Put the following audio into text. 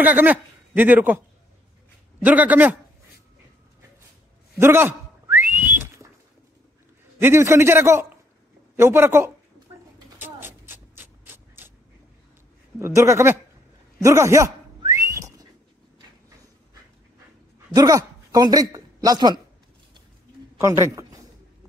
Durga come here. दीदी रुको। Durga come here. Durga दीदी उसको नीचे रखो, ये ऊपर रखो। Durga come here. Durga here. Durga come drink, last one, come drink.